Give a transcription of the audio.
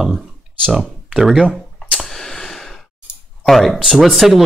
So there we go. All right, so let's take a look.